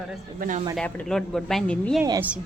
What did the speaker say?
રસોઈ બનાવવા માટે આપણે લોટ બોટ બાંધીને વ્યાયા છીએ.